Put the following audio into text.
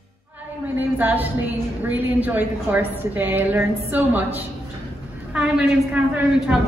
Hi, my name's Ashley. Really enjoyed the course today. I learned so much. Hi, my name's Catherine. We traveled